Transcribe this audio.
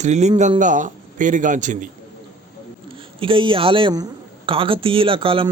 త్రిలింగంగా పేరుగాంచింది. ఇక ఈ ఆలయం కాకతీయుల కాలం